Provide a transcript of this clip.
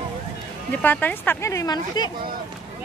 Jembatannya startnya dari mana sih, Ti?